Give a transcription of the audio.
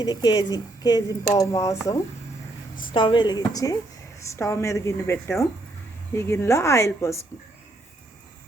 ఇది కేజీ పావు మాంసం. స్టవ్ వెలిగించి స్టవ్ మీద గిన్నె పెట్టాం. ఈ గిన్నెలో ఆయిల్ పోసుకుంటాం.